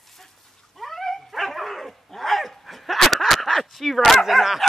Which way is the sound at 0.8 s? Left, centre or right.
Centre.